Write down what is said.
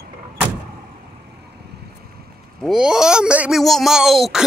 Boy, make me want my old.